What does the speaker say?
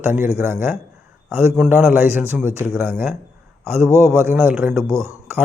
தண்ணி எடுக்கிறாங்க. அதுக்குண்டான லைசன்ஸும் வச்சுருக்குறாங்க. அதுபோக பார்த்திங்கன்னா அதில் ரெண்டு.